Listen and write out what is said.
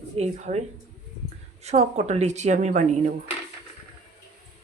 এইভাবে সব কটা লিচি আমি বানিয়ে নেব।